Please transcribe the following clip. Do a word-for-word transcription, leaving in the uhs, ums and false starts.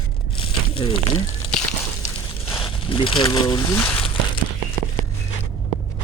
এই যে বিশাল বড় উল্টি।